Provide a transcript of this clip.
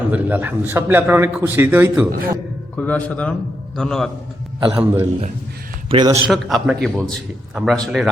আলহামদুলিল্লাহ, আলহামদুলিল্লাহ। সব মিলে আপনারা অনেক খুশি তো, ওই তো? খুবই অসাধারণ, ধন্যবাদ। আলহামদুলিল্লাহ। প্রিয় দর্শক, আপনাকে বলছি, আমরা আসলে।